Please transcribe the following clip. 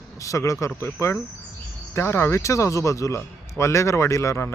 सगळं करतोय, पण त्या रावेतच्याच आजूबाजूला वाल्हेकरवाडीला राहणार.